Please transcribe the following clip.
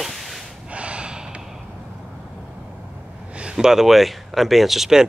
By the way, I'm being suspended.